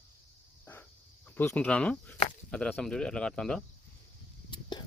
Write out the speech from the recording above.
పూసుకుంటున్నాను. అది రసం చూడు ఎట్లా కడుతుందో.